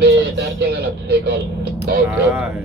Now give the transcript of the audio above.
30 minutes he called. Okay.